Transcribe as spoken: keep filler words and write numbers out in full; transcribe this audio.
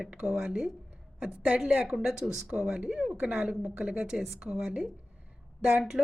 పెట్టుకోవాలి. అది తడి లేకుండా చూసుకోవాలి. ఒక నాలుగు ముక్కలుగా చేసుకోవాలి. దాంట్లో.